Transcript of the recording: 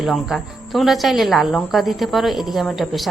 লঙ্কা। তোমরা চাইলে লাল লঙ্কা দিতে পারো। এদিকে আমি একটা প্রেশার